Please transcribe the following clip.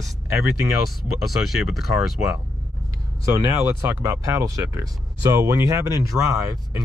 Everything else associated with the car as well. So now let's talk about paddle shifters. So when you have it in drive and